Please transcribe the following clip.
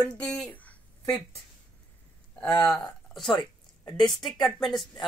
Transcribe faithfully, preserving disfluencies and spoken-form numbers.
Twenty fifth, sorry, district administ.